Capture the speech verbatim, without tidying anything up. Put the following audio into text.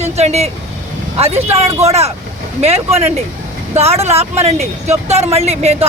ఆలోచించండి. అధిష్టానాన్ని కూడా మేల్కోనండి, దాడులు ఆపమనండి. చెప్తారు మళ్ళీ మేము.